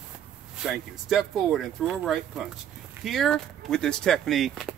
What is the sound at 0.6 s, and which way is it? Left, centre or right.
Speech, centre.